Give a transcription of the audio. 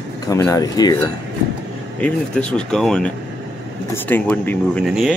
Coming out of here, even if this was going, this thing wouldn't be moving in the